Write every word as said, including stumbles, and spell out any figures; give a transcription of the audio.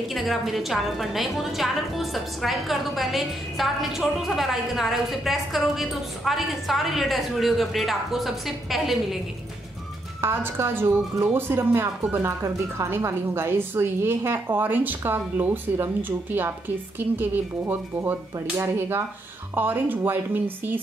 लेकिन अगर आप मेरे चैनल पर नए हो तो चैनल को सब्सक्राइब कर दो पहले, साथ में छोटू सा बेल आइकन आ रहा है उसे प्रेस करोगे तो सारे के सारे लेटेस्ट वीडियो के अपडेट आपको सबसे पहले मिलेंगे। आज का जो ग्लो सीरम मैं आपको बनाकर दिखाने वाली हूँ गाइस, ये है ऑरेंज का ग्लो सीरम, जो कि आपकी स्किन के लिए बहुत बहुत बढ़िया रहेगा। Orange vitamin C.